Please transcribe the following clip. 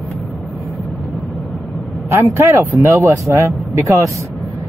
I'm kind of nervous because